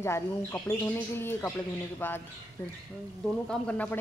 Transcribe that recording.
जा रही हूँ कपड़े धोने के लिए। कपड़े धोने के बाद फिर दोनों काम करना पड़ेगा।